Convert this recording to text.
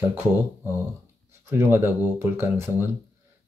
결코 훌륭하다고 볼 가능성은